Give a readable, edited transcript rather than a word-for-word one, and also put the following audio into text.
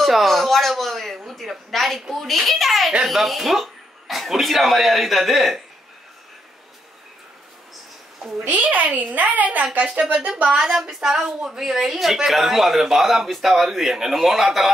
ஓட ஊத்திர டாடி குடி டாடி. ஏ தப்பு குடிக்கிற மாதிரியா இருக்குது அது. குடி டாடி. என்ன டாடி நான் கஷ்டப்பட்டு பாதாம் பிஸ்தாலாம் வெளியில போய் கருமம், அதுல பாதாம் பிஸ்தா வருது. என்னென்னமோ நாத்தெல்லாம்.